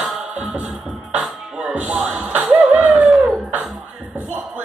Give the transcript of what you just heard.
Worldwide. Woohoo!